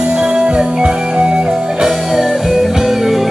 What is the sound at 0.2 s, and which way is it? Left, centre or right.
Music, right.